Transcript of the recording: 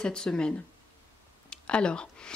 Cette semaine. Alors,